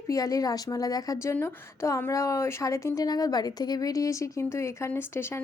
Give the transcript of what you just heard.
পিয়ালির রাসমেলা দেখার জন্য। তো আমরা 3:30 নাগাদ বাড়ি থেকে বেরিয়েছি, কিন্তু এখানে স্টেশনে।